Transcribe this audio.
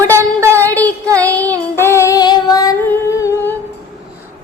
உடன்படிக்கையின் தேவன்.